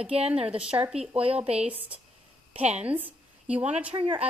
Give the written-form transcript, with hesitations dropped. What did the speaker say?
Again, they're the Sharpie oil-based pens. You want to turn your